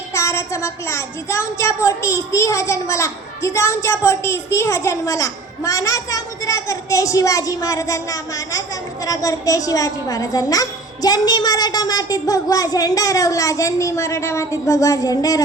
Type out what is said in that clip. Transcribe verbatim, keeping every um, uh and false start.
तारा चमकला, जिजाऊंच्या पोटी सिंह जन्मला, जिजाऊंच्या पोटी सिंह जन्मला. मानाचा मुजरा करते शिवाजी महाराजांना, मानाचा मुजरा करते शिवाजी महाराजांना. ज्यांनी मराठा मातीत भगवा झेंडा रवला, ज्यांनी मराठा मातीत भगवा झेंडा.